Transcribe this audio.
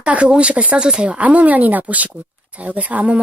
아까 그 공식을 써주세요. 아무 면이나 보시고. 자, 여기서 아무